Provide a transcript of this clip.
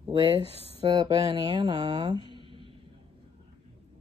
With the banana.